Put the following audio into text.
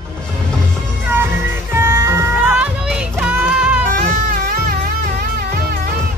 Go, Luisa!